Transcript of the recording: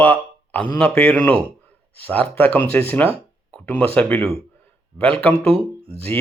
అన్న పేరును సార్థకం చేసిన కుటుంబ సభ్యులు. Welcome to.